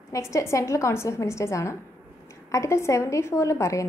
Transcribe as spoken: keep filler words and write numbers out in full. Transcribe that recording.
Next Central Council of Ministers ആണ്. Article seventy ഫോറിൽ പറയുന്നത്.